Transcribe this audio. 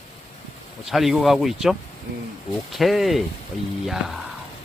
잘 익어가고 있죠? 오케이. 이야.